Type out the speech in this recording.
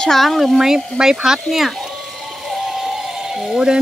ช้างหรือไม้ใบพัดเนี่ย โอ้เดิน